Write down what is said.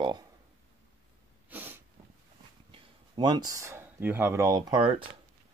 Once you have it all apart,